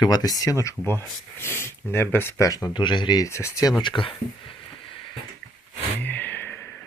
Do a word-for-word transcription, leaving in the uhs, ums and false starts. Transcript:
Відкривати стіночку, бо небезпечно. Дуже гріється стіночка. І